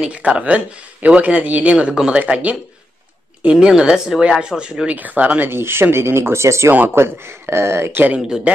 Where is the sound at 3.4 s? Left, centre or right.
Centre.